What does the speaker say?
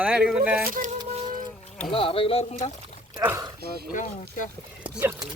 அதான் எடுக்க. நல்லா அரை கிலோ இருக்கும்டா.